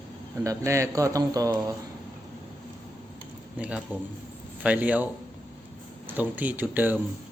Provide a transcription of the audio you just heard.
อันดับแรกก็ต้องต่อ นี่ครับผมไฟเลี้ยว ตรงที่จุดเดิม